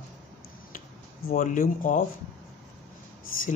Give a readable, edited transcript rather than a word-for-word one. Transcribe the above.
Volume of